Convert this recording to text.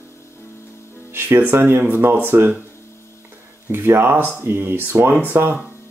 Świeceniem w nocy gwiazd i słońca.